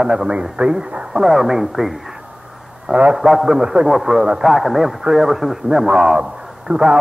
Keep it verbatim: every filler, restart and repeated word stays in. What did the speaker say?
That never means peace. Well, that never means peace. Uh, that's, that's been the signal for an attack in the infantry ever since Nimrod, two thousand.